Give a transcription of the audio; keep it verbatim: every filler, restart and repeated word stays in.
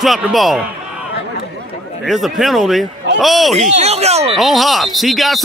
Drop the ball. There's a penalty. Oh, he on hops. He got.